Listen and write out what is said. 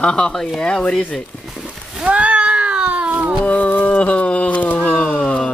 Oh yeah, what is it? Whoa! Whoa!